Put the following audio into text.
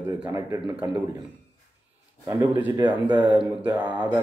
கனெக்டட்னு கண்டுபிடிக்கணும். கண்டுபிடிச்சிட்டு அந்த முத்த ஆதார்.